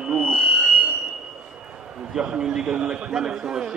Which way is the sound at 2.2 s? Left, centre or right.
Centre.